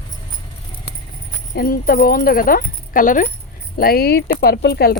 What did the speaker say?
ఎంత బాగుందో కదా colour, light purple colour.